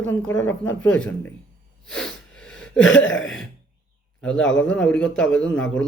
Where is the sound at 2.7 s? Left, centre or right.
Left.